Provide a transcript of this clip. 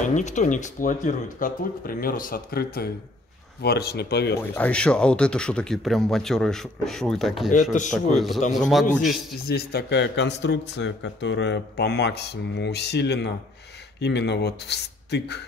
Никто не эксплуатирует котлы, к примеру, с открытой варочной поверхностью. Ой, а еще, а вот это что такие прям матерые швы такие? Это швы, потому что здесь такая конструкция, которая по максимуму усилена именно вот в стык.